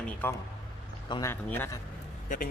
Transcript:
มีกล้องหน้าตรงนี้นะครับ จะเป็น